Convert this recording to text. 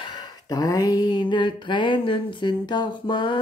Deine Tränen sind auch meine.